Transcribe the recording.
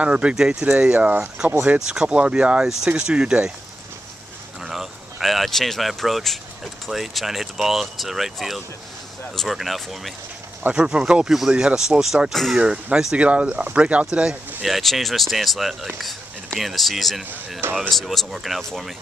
A big day today, a couple hits, a couple RBIs. Take us through your day. I don't know. I changed my approach at the plate, trying to hit the ball to the right field. It was working out for me. I've heard from a couple people that you had a slow start to the year. Nice to get out of break out today. Yeah, I changed my stance like at the beginning of the season, and obviously it wasn't working out for me.